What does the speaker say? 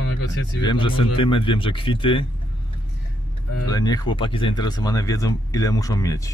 Negocjacji. Wiem, że sentyment, wiem, że kwity, ale niech chłopaki zainteresowane wiedzą, ile muszą mieć.